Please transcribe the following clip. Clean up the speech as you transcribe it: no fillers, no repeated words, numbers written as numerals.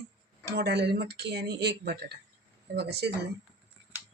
मोड आलेली मटकी आणि एक बटाटा. हे बघा, शिजले.